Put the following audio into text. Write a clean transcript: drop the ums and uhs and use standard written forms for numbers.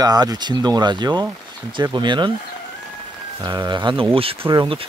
아주 진동을 하죠. 실제 보면은 한 50% 정도.